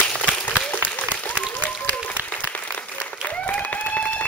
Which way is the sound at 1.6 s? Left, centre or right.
Left.